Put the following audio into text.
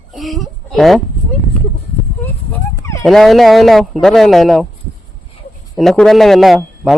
হ্যাঁ, এনাও এনাও এনাও, ধরো, এনাও এনাও, এনা কুড়ান লাগে না। ভালো।